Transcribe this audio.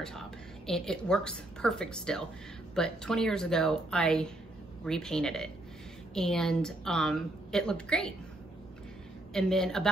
And it works perfect still, but 20 years ago I repainted it and it looked great. And then about